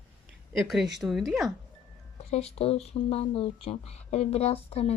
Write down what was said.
Kreşte uyudu ya. Kreşte uyusun, ben de uyuyacağım. Evi biraz temiz.